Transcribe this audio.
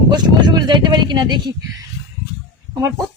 কষ্ট কষ্ট করে যাইতে পারি কিনা দেখি। আমার।